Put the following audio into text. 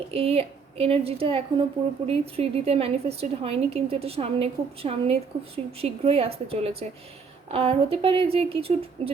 এই এনার্জিটা এখনও পুরোপুরি 3Dতে ম্যানিফেস্টেড হয়নি, কিন্তু এটা সামনে, খুব সামনে, খুব শীঘ্রই আসতে চলেছে। আর হতে পারে যে কিছু।